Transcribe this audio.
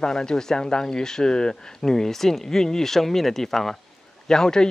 方呢，就相当于是女性孕育生命的地方啊。然后这。